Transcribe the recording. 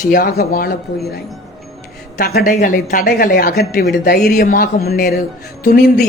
வாழப்போகிறாய். தடைகளை அகற்றிவிடு. தைரியமாக முன்னேறு. துணிந்து.